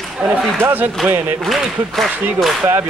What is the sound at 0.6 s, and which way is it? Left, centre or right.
Speech, right.